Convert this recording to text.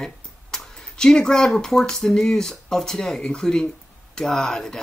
Gina Grad reports the news of today, including the death.